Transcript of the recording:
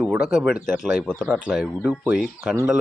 ఉడకబెడితే ఎట్లా అయిపోతాడో అట్లా ఉడికిపోయి కండలు.